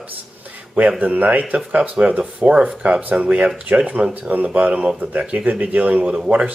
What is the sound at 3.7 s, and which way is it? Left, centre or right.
Speech, right.